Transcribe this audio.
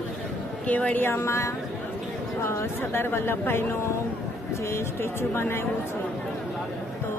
કેવડિયામાં સરદાર વલ્લભભાઈનું જે સ્ટેચ્યુ બનાવ્યું છે, તો.